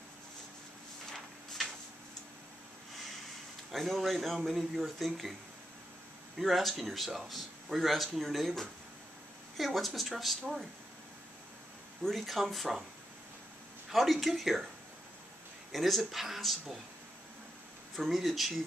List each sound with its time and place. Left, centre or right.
3.7 s speech: centre
6.3 s speech: centre
12.0 s speech: centre
13.9 s speech: centre
15.7 s speech: centre
17.9 s speech: centre